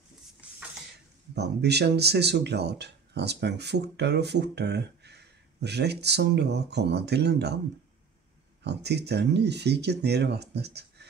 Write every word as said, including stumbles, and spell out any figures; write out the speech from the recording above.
Bambi kände sig så glad. Han sprang fortare och fortare. Och rätt som det var kom han till en damm. Han tittade nyfiket ner i vattnet.